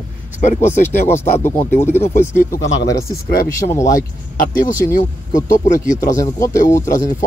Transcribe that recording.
Espero que vocês tenham gostado do conteúdo. Quem não for inscrito no canal, galera, se inscreve, chama no like, ativa o sininho, que eu tô por aqui trazendo conteúdo, trazendo informação.